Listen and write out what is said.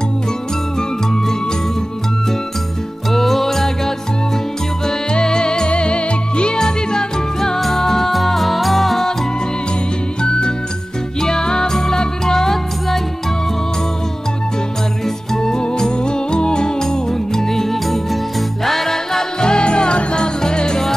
Ora ca sugnu vecchia di tant'anni, chiamu la crozza e nuddu m'arrispunni. La la la lero, la lero.